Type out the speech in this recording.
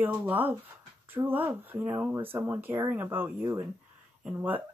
Love, true love, you know, with someone caring about you and what